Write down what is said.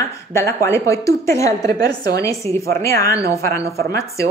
dalla quale poi tutte le altre persone si riforniranno, faranno formazione.